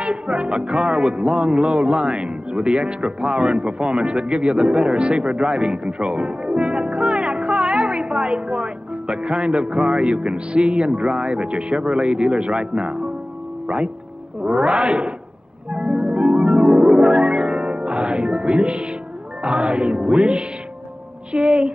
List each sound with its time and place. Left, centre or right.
0.0 s music: right
14.4 s music: right
16.7 s music: centre
17.0 s music: right